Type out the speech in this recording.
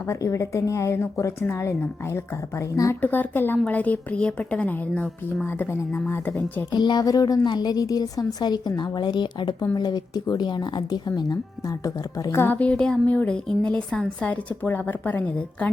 അവർ ഇവിടെ തന്നെയായിരുന്നു കുറച്ചു നാളെന്നും അയൽക്കാർ പറയുന്നു. നാട്ടുകാർക്കെല്ലാം വളരെ പ്രിയപ്പെട്ടവനായിരുന്നു പി മാധവൻ എന്ന മാധവൻ ചേട്ടൻ. എല്ലാവരോടും നല്ല രീതിയിൽ സംസാരിക്കുന്ന വളരെ അടുപ്പമുള്ള വ്യക്തി കൂടിയാണ് അദ്ദേഹമെന്നും നാട്ടുകാർ പറയുന്നു. കാവ്യയുടെ അമ്മയോട് ഇന്നലെ സംസാരിച്ചപ്പോൾ അവർ പറഞ്ഞത്,